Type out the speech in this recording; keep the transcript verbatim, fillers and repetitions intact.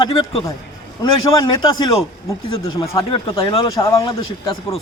Certificate কোথায়? উনি ওই সময় নেতা ছিল মুক্তিযুদ্ধের সময়, সার্টিফিকেট কোথায়? এটা হলো সারা বাংলাদেশের কাছে প্রশ্ন।